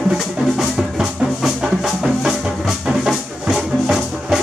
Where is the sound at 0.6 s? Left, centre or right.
Centre.